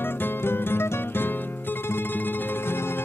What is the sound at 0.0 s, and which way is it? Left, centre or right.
Music, left.